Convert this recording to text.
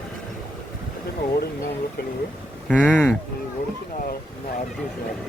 એટલે હોળીનું નામ લખેલું હોય. એ હોળી છે ને આ અડધું છે.